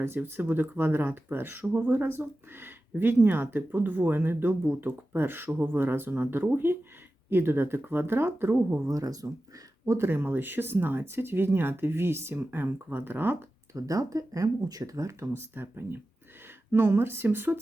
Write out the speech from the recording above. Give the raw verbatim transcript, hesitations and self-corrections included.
Це буде квадрат першого виразу, відняти подвоєний добуток першого виразу на другий і додати квадрат другого виразу. Отримали шістнадцять, відняти вісім ем квадрат, додати m у четвертому степені. Номер сімсот.